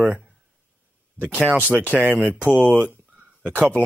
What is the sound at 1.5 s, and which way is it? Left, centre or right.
Speech, right.